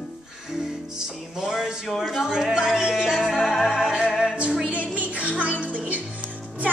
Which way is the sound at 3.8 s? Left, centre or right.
Centre.